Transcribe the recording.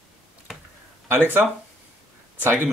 Alexa, zeige mir.